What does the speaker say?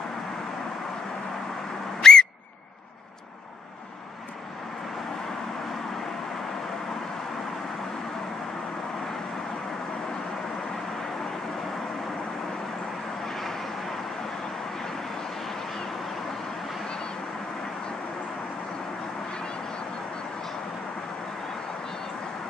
(no speech)